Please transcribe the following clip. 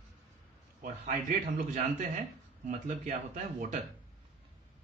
और हाइड्रेट हम लोग जानते हैं मतलब क्या होता है, वाटर।